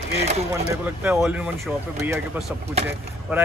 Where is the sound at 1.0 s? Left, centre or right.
Centre.